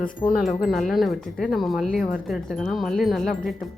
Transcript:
Spoon அளவுக்கு நல்லெண்ணெய் விட்டுட்டு நம்ம மல்லியை வறுத்து எடுத்துக்கலாம். மல்லி நல்லா அப்படியே.